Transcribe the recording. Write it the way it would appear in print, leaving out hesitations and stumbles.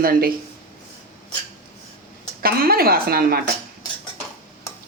ఉందండి, కమ్మని వాసన అన్నమాట.